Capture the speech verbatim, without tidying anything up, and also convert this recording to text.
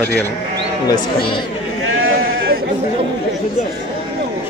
ديالهم. الله يسخر لهم.